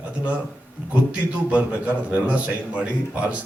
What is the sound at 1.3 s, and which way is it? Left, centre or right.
A man's voice, right.